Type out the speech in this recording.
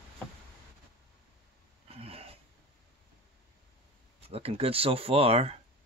Looking good so far.